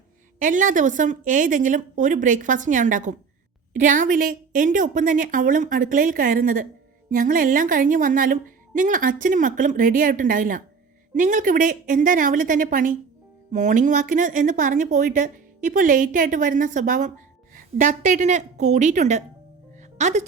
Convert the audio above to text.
എല്ലാ ദിവസവും ഏതെങ്കിലും ഒരു ബ്രേക്ക്ഫാസ്റ്റ് ഞാൻ ഉണ്ടാക്കും. രാവിലെ എന്റെ ഒപ്പം തന്നെ അവളും അടുക്കളയിൽ കയറുന്നത്. ഞങ്ങളെല്ലാം കഴിഞ്ഞ് വന്നാലും നിങ്ങൾ അച്ഛനും മക്കളും റെഡിയായിട്ടുണ്ടാവില്ല. നിങ്ങൾക്കിവിടെ എന്താ രാവിലെ തന്നെ പണി? മോർണിംഗ് വാക്കിന് എന്ന് പറഞ്ഞു പോയിട്ട് ഇപ്പോൾ ലേറ്റായിട്ട് വരുന്ന സ്വഭാവം ദത്തേട്ടന് കൂടിയിട്ടുണ്ട്. അത്.